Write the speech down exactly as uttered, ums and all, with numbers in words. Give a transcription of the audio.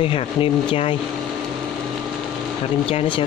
Hạt nêm chay, hạt nêm chay nó sẽ.